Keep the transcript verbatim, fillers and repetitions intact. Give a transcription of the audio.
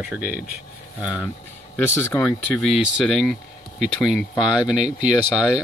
Pressure gauge. Um, this is going to be sitting between five and eight P S I.